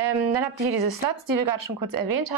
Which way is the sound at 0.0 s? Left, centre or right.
Right.